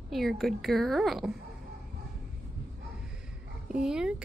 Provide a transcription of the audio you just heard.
You're a good girl. Yeah,